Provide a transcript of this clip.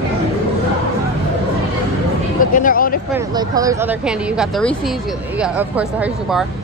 Look, and they're all different colors of their candy. You got the Reese's, you got of course the Hershey bar.